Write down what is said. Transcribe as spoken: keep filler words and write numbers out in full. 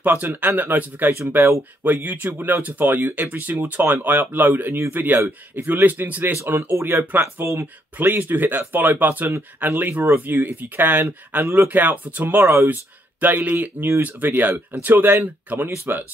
Button and that notification bell where YouTube will notify you every single time I upload a new video. If you're listening to this on an audio platform, please do hit that follow button and leave a review if you can, and look out for tomorrow's daily news video. Until then, come on you Spurs.